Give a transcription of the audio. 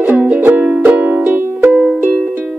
(no speech)